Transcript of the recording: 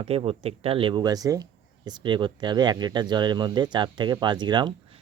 প্রত্যেকটা লেবু গাছে স্প্রে করতে হবে। 1 লিটার জলের মধ্যে 4 থেকে 5 গ্রাম।